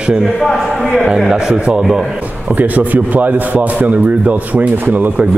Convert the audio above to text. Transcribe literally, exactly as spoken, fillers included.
And that's what it's all about. Okay, so if you apply this philosophy on the rear delt swing, it's gonna look like this.